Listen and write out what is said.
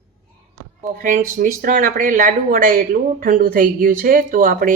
તો ફ્રેન્ડ્સ, મિશ્રણ આપણે લાડુ વડાય એટલું ઠંડુ થઈ ગયું છે, તો આપણે